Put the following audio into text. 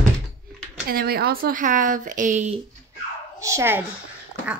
And then we also have a shed.